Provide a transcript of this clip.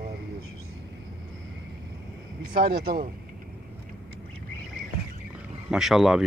Abi görüşürüz. Bir saniye tamam. Maşallah abi.